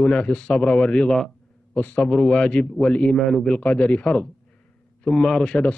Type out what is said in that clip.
ينافي الصبر والرضا، والصبر واجب والإيمان بالقدر فرض. ثم أرشد.